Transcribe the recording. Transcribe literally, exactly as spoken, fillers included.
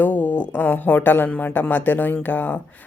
Hotel అనమాట. మధ్యలో ఇంకా.